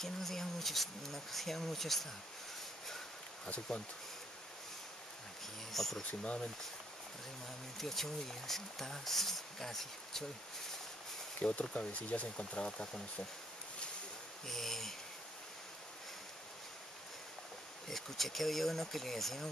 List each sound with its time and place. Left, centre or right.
0.0 s speech: centre
3.4 s speech: left
5.7 s speech: centre
6.0 s speech: left
7.7 s speech: centre
11.7 s speech: left
14.5 s speech: centre
17.8 s speech: centre